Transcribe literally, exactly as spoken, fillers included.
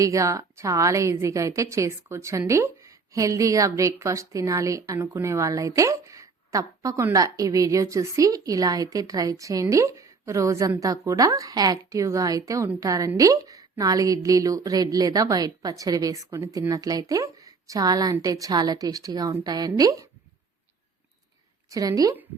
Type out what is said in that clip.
ఈజీగా చాలా ఈజీగా అయితే చేసుకోవచ్చండి. హెల్తీగా బ్రేక్ఫాస్ట్ తినాలి అనుకునే వాళ్ళైతే తప్పకుండా ఈ వీడియో చూసి ఇలా అయితే ట్రై చేయండి. రోజంతా కూడా యాక్టివ్గా అయితే ఉంటారండి. నాలుగు ఇడ్లీలు రెడ్ లేదా వైట్ పచ్చడి వేసుకొని తిన్నట్లయితే చాలా అంటే చాలా టేస్టీగా ఉంటాయండి. చూడండి.